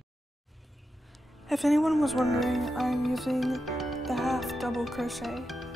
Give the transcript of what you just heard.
If anyone was wondering, I'm using the half double crochet.